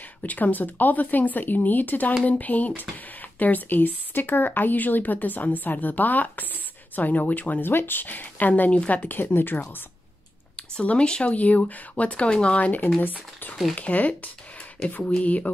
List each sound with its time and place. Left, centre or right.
0.2 s speech: left
10.5 s speech: left